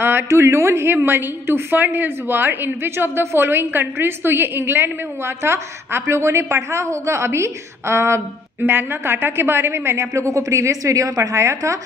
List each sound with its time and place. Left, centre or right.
0.3 s a woman's voice: right
0.8 s a woman's voice: right
8.6 s a woman's voice: right
10.8 s a woman's voice: right